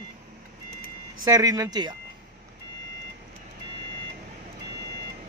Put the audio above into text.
เซรินนันจิอะ